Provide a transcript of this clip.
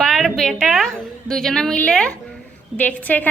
আর বেটা দুজনে মিলে দেখছে।